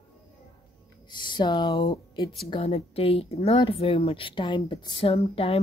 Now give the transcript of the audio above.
So it's gonna take not very much time, but some time.